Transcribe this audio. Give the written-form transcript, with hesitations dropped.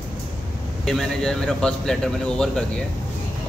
ये मैंने जो है मेरा फर्स्ट प्लेटर मैंने ओवर कर दिया है।